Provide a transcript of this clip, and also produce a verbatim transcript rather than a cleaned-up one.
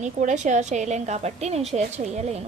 కూడా షేర్ చేయలేం కాబట్టి నేను షేర్ చేయలేను.